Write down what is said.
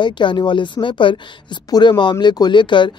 है कि आने वाले समय पर इस पूरे मामले को लेकर।